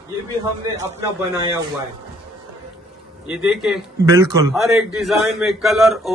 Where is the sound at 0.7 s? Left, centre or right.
Centre.